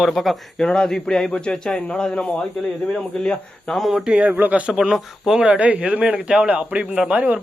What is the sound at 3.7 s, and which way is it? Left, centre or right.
Speech, centre.